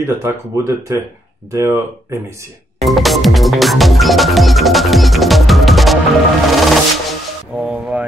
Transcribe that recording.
I da tako budete deo emisije.